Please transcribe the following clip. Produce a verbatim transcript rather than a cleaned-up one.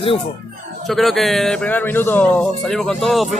Triunfo. Yo creo que desde el primer minuto salimos con todo, fuimos.